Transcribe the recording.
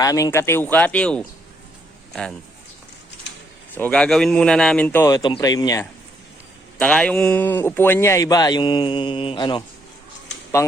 Aming katiw-katiw. Yan. So gagawin muna namin to, itong frame niya. Tsaka yung upuan niya iba, yung ano, pang